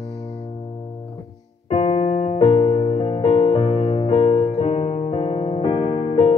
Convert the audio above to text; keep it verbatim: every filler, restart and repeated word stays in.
(no speech)